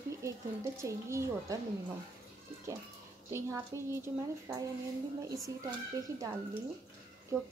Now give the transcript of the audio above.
भी 1 घंटा चाहिए ही होता है मिनिमम, ठीक है। तो यहाँ पे ये जो मैंने फ्राई अनियन भी मैं इसी टाइम पे ही डाल रही हूँ, क्योंकि।